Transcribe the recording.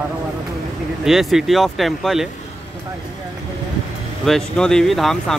ये city of temple है, वैष्णो देवी धाम।